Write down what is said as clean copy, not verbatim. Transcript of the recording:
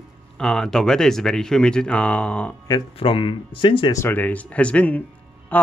The weather is very humid from since yesterday. Has been.